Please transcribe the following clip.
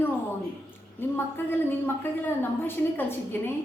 ನಿನ್ನ ಮಕ್ಕಳಿಗೆಲ್ಲ ನಮ್ಮ ಭಾಷೆನೇ ಕಲಿಸಿದ್ದೇನೆ.